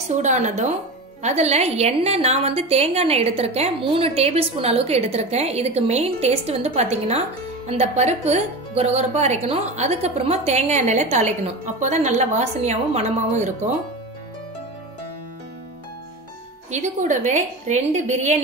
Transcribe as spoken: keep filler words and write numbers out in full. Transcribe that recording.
சூடானதும் அதில் எண்ணெய், நான் வந்து தேங்காய் எண்ணெய் எடுத்திருக்கேன், மூணு டேபிள் ஸ்பூன் அளவுக்கு எடுத்திருக்கேன். இதுக்கு மெயின் டேஸ்ட் வந்து பார்த்தீங்கன்னா அந்த பருப்பு கொரகொரப்பாக அரைக்கணும், அதுக்கப்புறமா தேங்காய் எண்ணெயில தாளிக்கணும். அப்போதான் நல்லா வாசனையாகவும் மணமாகவும் இருக்கும். இது கூடவே ரெண்டு பிரியாணி.